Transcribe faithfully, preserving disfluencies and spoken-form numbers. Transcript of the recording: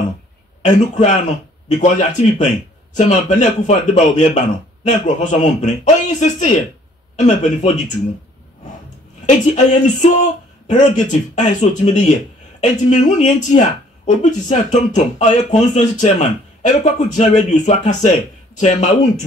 No, ɛno koraa no, because yɛate bi pɛn sɛ mampanin Akufo de Bawumia ba no na nkurɔfoɔ sɛ ɔmo mpene, ɔyin sisi yɛ ɛma mpanimfoɔ gye to mu. Eti ɛyɛ ne sole prerogative a ɛsɛ otumi de yɛ. Nti mehu nea nti a obi te sɛ Tɔmtɔm a ɔyɛ constituency chairman ɛbɛkɔ akɔgyina radio so aka sɛ Chairman Wontumi.